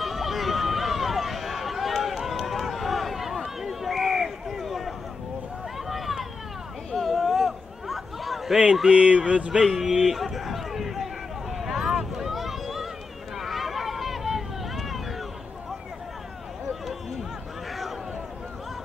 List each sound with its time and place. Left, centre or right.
0.0 s run: centre
5.9 s vehicle: centre
6.9 s chatter: centre
8.9 s speech: right
9.7 s run: centre
11.5 s vehicle: centre
13.4 s a sound: centre